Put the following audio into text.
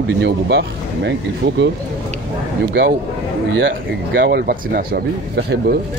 Di ñëw bu baax, mais il faut que ñu gaaw ya gaawal vaccination bi, fexe ba.